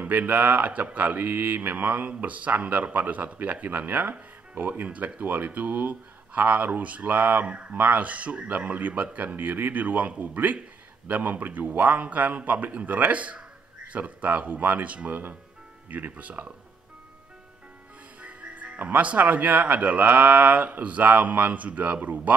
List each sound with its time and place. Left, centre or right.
0.3 s speech: right
1.2 s mantra: right
1.9 s speech: right
7.7 s a man's voice: right
18.2 s music: right
18.8 s speech: right